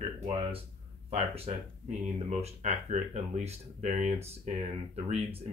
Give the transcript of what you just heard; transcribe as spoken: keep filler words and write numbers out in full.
Was five percent, meaning the most accurate and least variance in the reads.